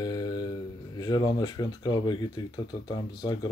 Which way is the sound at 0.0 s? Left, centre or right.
Centre.